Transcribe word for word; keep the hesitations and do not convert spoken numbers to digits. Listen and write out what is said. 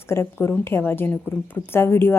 Subscribe करून ठेवा, जेणेकरून पुढचा व्हिडिओ.